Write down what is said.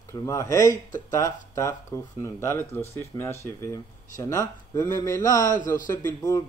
כלומר, ה' ת' ת' ק' נ' ד', להוסיף 170 שנה, וממילא זה עושה בלבול.